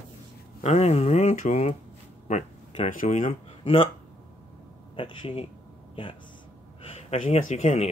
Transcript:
I didn't mean to. Wait, can I still eat them? No. Actually, yes. Actually, yes, you can eat.